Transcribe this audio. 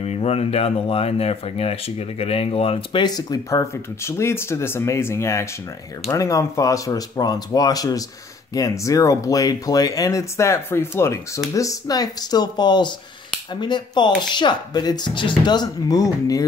I mean, running down the line there, if I can actually get a good angle on it, it's basically perfect, which leads to this amazing action right here. Running on phosphorus bronze washers, again, zero blade play, and it's that free floating. So this knife still falls, I mean, it falls shut, but it just doesn't move nearly.